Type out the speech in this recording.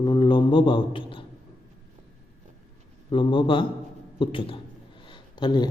গুণন লম্ব বা উচ্চতা, লম্ব বা উচ্চতা। তাহলে।